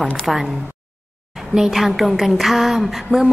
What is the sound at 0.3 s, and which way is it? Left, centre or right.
Speech, centre.